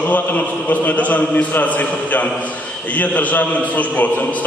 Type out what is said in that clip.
Голова Тернопільської обласної державної адміністрації Хоптян є державним службовцем.